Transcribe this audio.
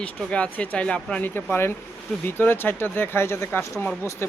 স্টকে আছে, চাইলে আপনারা নিতে পারেন। একটু ভিতরের সাইডটা দেখায় যাতে কাস্টমার বুঝতে।